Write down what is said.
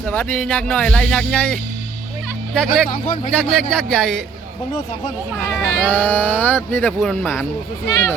สวัสดียักษ์น้อยไรยักษ์ใหญ่ ยักษ์เล็กยักษ์เล็กยักษ์ใหญ่ บางดูสองคนผมมาแล้วครับ มีแต่พูดมันหมาน